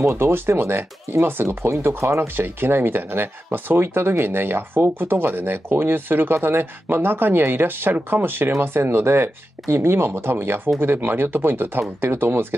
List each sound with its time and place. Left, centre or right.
0.1 s speech: right